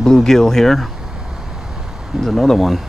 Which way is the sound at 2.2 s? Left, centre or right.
Centre.